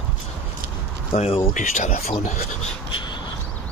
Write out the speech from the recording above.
Nagyon jó kis telefon.